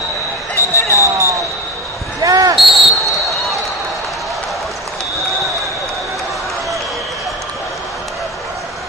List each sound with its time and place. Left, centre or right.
0.6 s a sound: left
0.9 s basketball bounce: right
2.2 s basketball bounce: right
2.6 s basketball bounce: centre